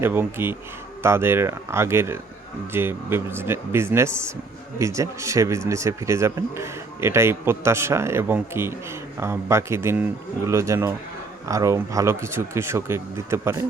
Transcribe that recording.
এবং কি তাদের আগের যে বিজনেস সে বিজনেসে ফিরে যাবেন, এটাই প্রত্যাশা। এবং কি বাকি দিনগুলো যেন আরও ভালো কিছু কৃষকের দিতে পারে।